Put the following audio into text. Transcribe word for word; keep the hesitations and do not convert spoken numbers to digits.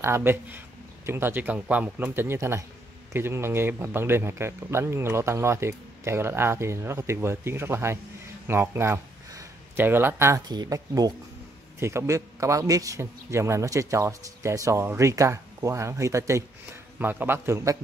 A B. Chúng ta chỉ cần qua một nấm chỉnh như thế này. Khi chúng ta nghe ban đêm hoặc đánh những lỗ tăng noi thì chạy Class A thì rất là tuyệt vời, tiếng rất là hay, ngọt ngào. Chạy Class A thì bắt buộc thì các biết các bác biết dòng này nó sẽ cho chạy sò Rika của hãng Hitachi, mà các bác thường bắt.